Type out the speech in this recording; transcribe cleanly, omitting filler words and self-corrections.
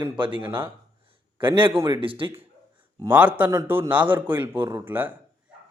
பார்த்தீங்கன்னா Kanyakumari district Marthandam to Nagercoil போகிற ரூட்டில்